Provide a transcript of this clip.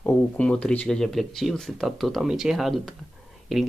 ou com motorista de aplicativo, você tá totalmente errado, tá? Ele